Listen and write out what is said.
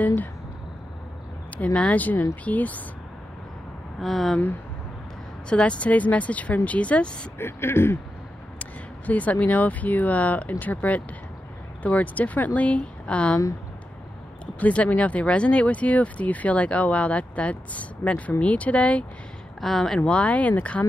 Imagine in peace. So that's today's message from Jesus. Please let me know if you interpret the words differently. Please let me know if they resonate with you, if you feel like, oh wow, that's meant for me today, and why, in the comments.